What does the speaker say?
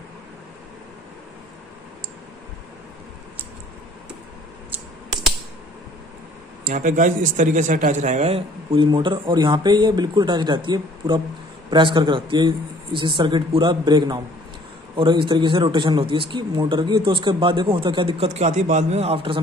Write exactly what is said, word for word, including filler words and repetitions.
यहाँ पे गाइस इस तरीके से अटैच रहेगा पूरी मोटर, और यहाँ पे ये बिल्कुल अटैच रहती है, पूरा प्रेस करके रखती है इसी सर्किट पूरा ब्रेक ना हो, और इस तरीके से रोटेशन होती है इसकी मोटर की। तो उसके बाद देखो होता क्या, दिक्कत क्या आती है बाद में आफ्टर।